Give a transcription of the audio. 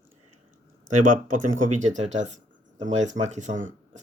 To chyba po tym covidzie cały czas te moje smaki są.